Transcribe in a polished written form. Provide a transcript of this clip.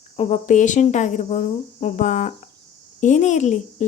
ಒಬ್ಬ ಪೇಷಂಟ್ ಆಗಿರ್ಬೋದು, ಒಬ್ಬ ಏನೇ ಇರಲಿ.